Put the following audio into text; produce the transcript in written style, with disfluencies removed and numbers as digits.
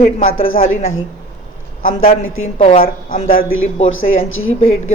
भेट मात्र झाली नाही. आमदार नितीन पवार, आमदार दिलीप बोरसे यांचीही भेट.